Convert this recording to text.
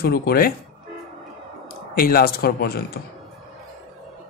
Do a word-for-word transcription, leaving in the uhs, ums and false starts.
শুরু করে এই লাস্ট ঘর পর্যন্ত।